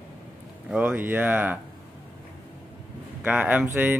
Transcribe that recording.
Oh iya, KMC.